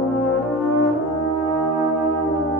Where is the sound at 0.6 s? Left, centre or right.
Left.